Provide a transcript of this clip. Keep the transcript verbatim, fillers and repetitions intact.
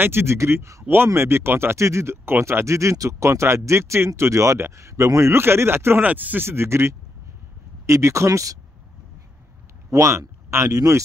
Ninety degree, one may be contradicting, contradicting to contradicting to the other. But when you look at it at three hundred sixty degree, it becomes one, and you know it's.